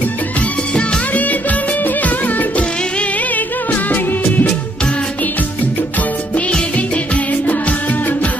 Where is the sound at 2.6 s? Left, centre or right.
Left.